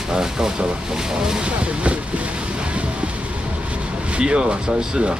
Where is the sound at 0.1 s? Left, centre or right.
Centre.